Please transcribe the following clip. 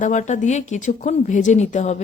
বাটা দিয়ে কিছুক্ষণ ভেজে নিতে হবে।